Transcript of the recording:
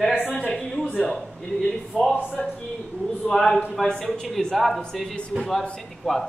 Interessante aqui, user, ó, ele força que o usuário que vai ser utilizado seja esse usuário 104.